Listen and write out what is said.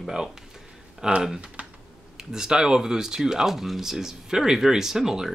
About. The style of those two albums is very, very similar.